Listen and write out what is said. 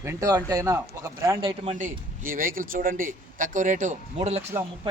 Vento అంటే అయినా ఒక బ్రాండ్ ఐటమ్ అండి. ఈ వెహికల్ చూడండి, తక్కువ రేటు 3,30.